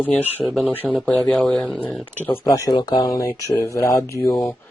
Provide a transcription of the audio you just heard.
Również będą się one pojawiały czy to w prasie lokalnej, czy w radiu.